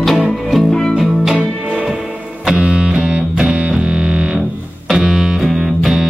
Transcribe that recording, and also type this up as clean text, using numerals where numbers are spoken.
(no speech)